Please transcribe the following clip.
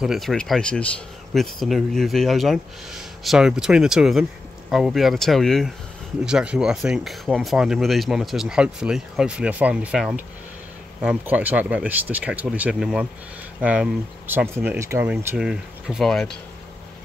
Put it through its paces with the new UV ozone. So between the two of them, I will be able to tell you exactly what I think, what I'm finding with these monitors, and hopefully I finally found, I'm quite excited about this Caxwally 7-in-1, something that is going to provide